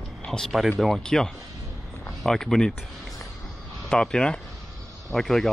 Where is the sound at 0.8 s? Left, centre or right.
Centre.